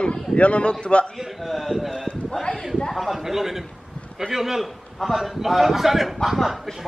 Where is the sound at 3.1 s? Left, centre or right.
Centre.